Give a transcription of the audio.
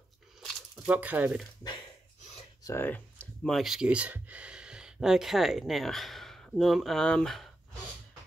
I've got COVID, so my excuse. Okay, now,